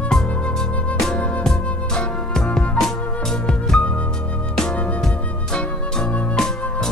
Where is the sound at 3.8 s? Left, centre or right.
Left.